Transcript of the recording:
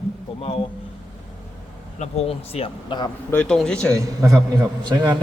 ผมเอา ลำโพงเสียบนะครับ โดยตรงเฉยๆนะครับนี่ครับใช้งาน